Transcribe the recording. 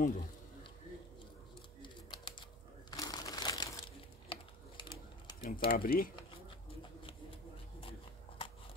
Tentar abrir.